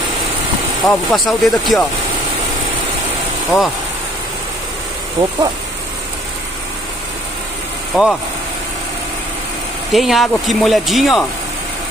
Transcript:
Ó, vou passar o dedo aqui, ó. Ó. Opa. Ó. Tem água aqui molhadinha, ó.